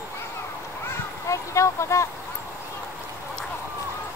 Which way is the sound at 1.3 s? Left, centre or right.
Left.